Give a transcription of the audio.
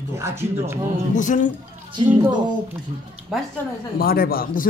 아, 진도. 무슨 진도 보신탕. 맛있잖아요, 사장님. 말해봐. 무슨.